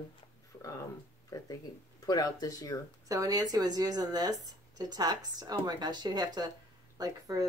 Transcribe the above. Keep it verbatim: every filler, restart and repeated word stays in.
Um, that they put out this year. So when Nancy was using this to text, oh my gosh, she'd have to, like for